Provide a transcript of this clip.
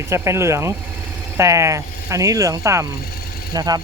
จะเป็นเหลือง แต่อันนี้เหลืองต่ำนะครับ